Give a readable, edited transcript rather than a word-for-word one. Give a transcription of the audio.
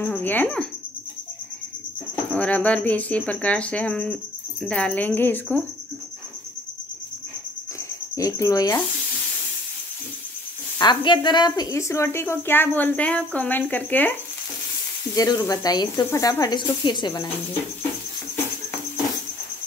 हो गया है ना। और रबर भी इसी प्रकार से हम डालेंगे इसको एक लोया। आपके तरफ इस रोटी को क्या बोलते हैं कमेंट करके ज़रूर बताइए। तो फटाफट इसको फिर से बनाएंगे।